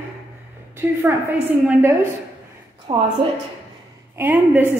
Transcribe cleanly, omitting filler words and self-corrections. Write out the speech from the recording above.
Two front-facing windows, closet, and this is